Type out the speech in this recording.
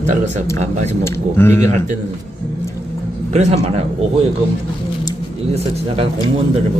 따라가서 반반씩 먹고 얘기할 때는 그런 사람 많아요. 오후에 그 여기서 지나가는 공무원들을.